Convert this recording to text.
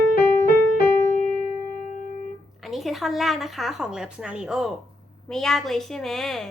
อันนี้คือท่อนแรกนะคะของ Love Scenario ไม่ยากเลยใช่ไหม?